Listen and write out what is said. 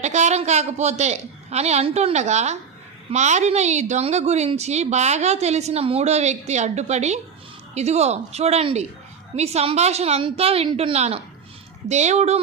వెటకారం కాకపోతే అని అంటుండగా మారిన ఈ దొంగ గురించి బాగా తెలిసిన మూడో వ్యక్తి అడ్డుపడి, ఇదిగో చూడండి, మీ సంభాషణ అంతా వింటున్నాను. దేవుడు.